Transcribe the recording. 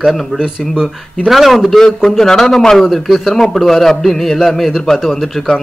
நம்மளுடைய சிம்பு. இதனால வந்துட்டு கொஞ்சம் நடனம் ஆடுவதற்கு சிரமப்படுவார் அப்படின்னு எல்லாருமே எதிர்பார்த்து வந்துட்டு இருக்காங்க.